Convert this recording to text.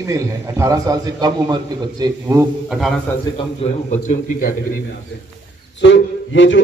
Female है, 18 साल से कम उम्र के बच्चे, वो 18 साल से कम जो है वो बच्चे उनकी कैटेगरी में आते हैं। सो ये जो